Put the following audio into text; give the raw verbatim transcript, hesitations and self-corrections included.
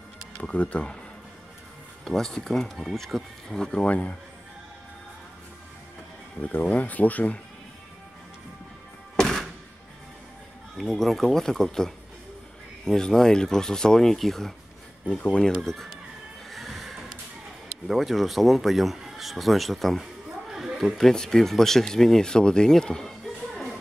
Покрыто пластиком, ручка тут закрывания. Закрываем, слушаем. Ну, громковато как-то. Не знаю, или просто в салоне тихо. Никого нету так. Давайте уже в салон пойдем, посмотрим, что там. Тут, в принципе, больших изменений особо-то и нету.